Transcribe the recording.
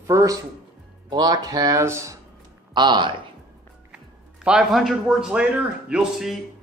First block has I. 500 words later, you'll see